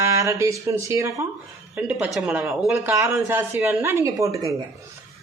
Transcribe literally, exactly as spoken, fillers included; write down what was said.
அரை டீஸ்பூன் சீரகம், ரெண்டு பச்சை மிளகா. உங்களுக்கு காரம் ஜாஸ்தி வேணும்னா நீங்கள் போட்டுக்கோங்க.